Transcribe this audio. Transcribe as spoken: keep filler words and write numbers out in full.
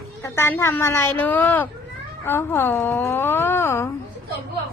กัปตันทำอะไรลูก โอ้โห